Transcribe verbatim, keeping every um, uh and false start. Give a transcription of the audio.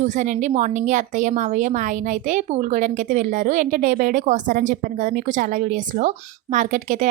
చూసానండి. మార్నింగే అత్తయ్య, మావయ్య, మా ఆయన అయితే పువ్వులు కోయడానికి అయితే వెళ్ళారు. అంటే day by day కోస్తారని చెప్పాను కదా మీకు చాలా వీడియోస్లో. మార్కెట్కి అయితే.